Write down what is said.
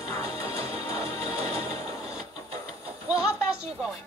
Well, how fast are you going?